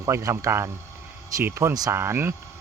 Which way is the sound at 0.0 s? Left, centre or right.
Right.